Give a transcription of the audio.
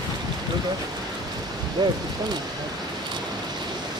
Det var godt. Ja, det er sådan.